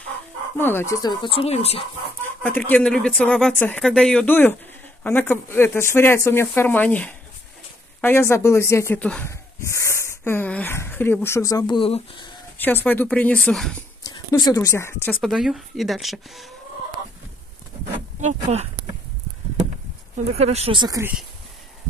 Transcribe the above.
Молодец, давай поцелуемся. Патрикеевна любит целоваться. Когда я ее дую, она швыряется у меня в кармане. А я забыла взять эту хлебушек забыла. Сейчас пойду принесу. Ну все, друзья, сейчас подаю и дальше. Опа. Надо хорошо закрыть.